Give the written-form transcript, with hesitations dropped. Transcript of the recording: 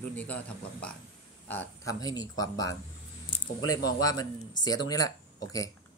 รุ่นนี้ก็ทำความบาง ทำให้มีความบาง ผมก็เลยมองว่ามันเสียตรงนี้แหละ โอเค